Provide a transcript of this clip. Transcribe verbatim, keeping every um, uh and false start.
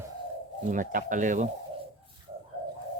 นี่มาจับกันเลยเบิ้ง